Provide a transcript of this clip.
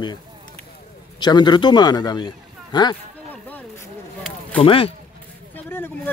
Ci ha tu mano da mia? Eh? Com'è?